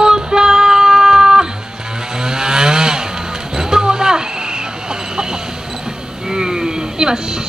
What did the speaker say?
うだどうだ。今。